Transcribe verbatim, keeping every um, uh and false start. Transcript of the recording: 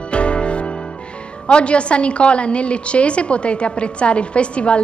Oggi a San Nicola nel Leccese potete apprezzare il Festival.